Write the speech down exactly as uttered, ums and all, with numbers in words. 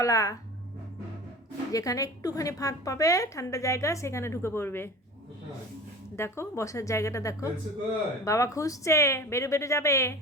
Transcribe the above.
যেখানে একটুখানি ফাঁক পাবে, ঠান্ডা জায়গা, সেখানে ঢুকে পড়বে। দেখো বসার জায়গাটা দেখো, বাবা খুঁজছে, বেরো বেরো যাবে।